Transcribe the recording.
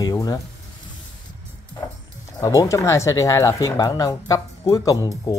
Hiệu nữa. Và 4.2 Series 2 là phiên bản nâng cấp cuối cùng của.